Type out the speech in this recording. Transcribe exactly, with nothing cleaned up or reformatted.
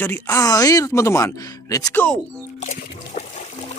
Cari air teman-teman. Let's go.